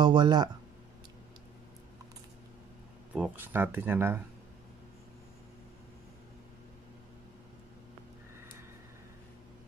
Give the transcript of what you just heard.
Wala. Focus natin yan ha.